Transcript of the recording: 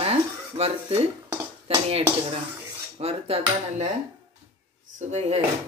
வறுத்து தனியாக எடுத்துக்கிடணும். வறுத்தா தான் நல்லா சுவையாக இருக்கும்.